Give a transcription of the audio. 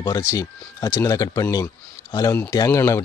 பறித்து அது சின்னதாக கட் பண்ணி அதில் வந்து தேங்காய் எண்ணெய்.